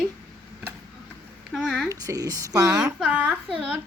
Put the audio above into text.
น้องหมา สีฟ้า สีฟ้าคือรถ